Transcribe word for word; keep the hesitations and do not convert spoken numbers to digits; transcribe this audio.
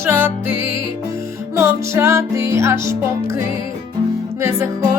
Мовчати, мовчати, аж поки не захочеш.